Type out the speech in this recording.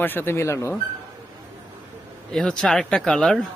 সাথে মিলানো। এ হচ্ছে আরেকটা কালার।